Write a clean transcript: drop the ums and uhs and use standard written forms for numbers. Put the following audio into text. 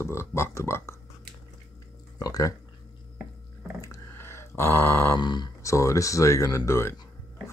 Back to back. Okay. So this is how you're gonna do it.